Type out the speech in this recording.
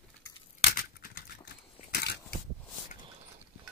(no speech)